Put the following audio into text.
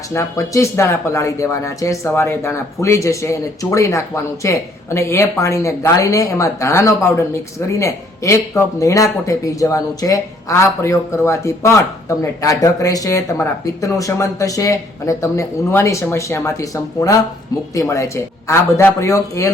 ના 25 દાણા પલાળી દેવાના છે. સવારે દાણા ફૂલી જશે, એને ચોળી નાખવાનું છે અને એ પાણીને ગાળીને એમાં ધાણાનો પાવડર મિક્સ કરીને એક કપ નૈણા કોઠે પી જવાનું છે. આ પ્રયોગ કરવાથી પણ તમને ટાઢક રહેશે, તમારા પિત્તનું શમન થશે અને તમને ઊનવાની સમસ્યામાંથી સંપૂર્ણ મુક્તિ મળે છે. આ બધા પ્રયોગ એ